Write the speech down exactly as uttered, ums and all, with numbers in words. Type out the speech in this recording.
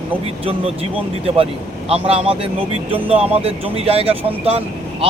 নবীর জন্য জীবন দিতে পারি। আমরা আমাদের নবীর জন্য আমাদের জমি জায়গা সন্তান।